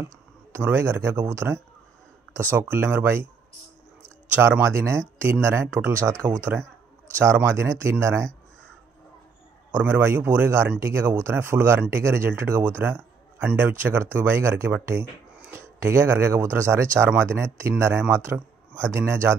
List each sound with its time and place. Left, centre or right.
0.6 s speech: right
2.5 s speech: right
4.4 s a man's voice: right
7.4 s speech: right
9.7 s a man's voice: right